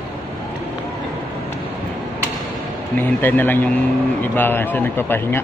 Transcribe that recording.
Hinihintay na lang yung iba kasi nagpapahinga.